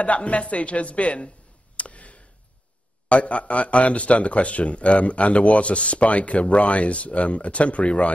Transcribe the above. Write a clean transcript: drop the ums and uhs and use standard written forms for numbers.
That message has been? I understand the question, and there was a spike, a rise, a temporary rise.